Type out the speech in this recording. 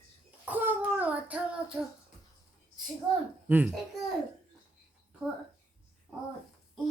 콩으로 나타나서 지금 책을.